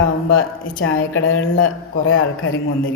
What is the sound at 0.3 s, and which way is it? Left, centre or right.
Speech, left.